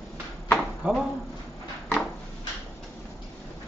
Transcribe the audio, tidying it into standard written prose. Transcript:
Cover.